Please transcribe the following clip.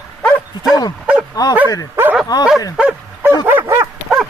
Tut oğlum. Aferin. Aferin. Tut.